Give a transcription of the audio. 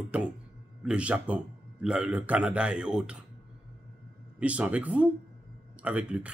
L'OTAN, le Japon, le Canada et autres. Ils sont avec vous, avec l'Ukraine.